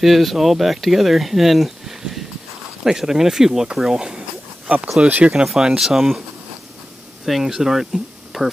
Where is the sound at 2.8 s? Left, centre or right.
Centre.